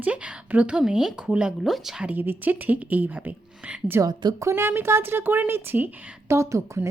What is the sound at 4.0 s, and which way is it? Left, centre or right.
Speech, right.